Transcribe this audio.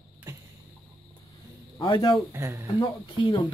I'm not keen on.